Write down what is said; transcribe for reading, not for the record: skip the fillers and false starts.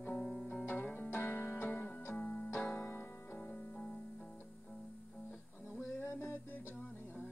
On the way I met Big Johnny.